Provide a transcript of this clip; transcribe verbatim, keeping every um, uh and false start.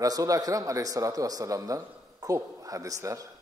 Rasuli Akram alayhissalotu vassalomdan ko'p hadislar.